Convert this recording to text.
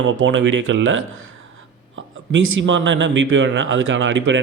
நம்ம போன வீடியோக்களில் மீசிமான்னா என்ன, மீபேவா என்ன, அதுக்கான அடிப்படை.